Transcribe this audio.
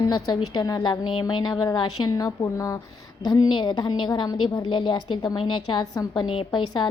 अन्न चविष्ट न लागणे, महिनाभर राशन न पुरणं, धान्य घरामध्ये भरलेले असतील तर महिन्याच्या आत संपणे, पैसा.